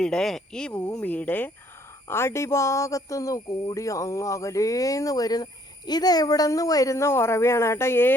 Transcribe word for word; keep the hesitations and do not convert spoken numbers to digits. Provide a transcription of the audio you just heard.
ഈ ഭൂമിയുടെ അടിഭാഗത്തുനിന്ന് കൂടി അങ്ങ് അകലേന്ന് വരുന്ന, ഇത് എവിടെ നിന്ന് വരുന്ന ഉറവയാണ് കേട്ടോ.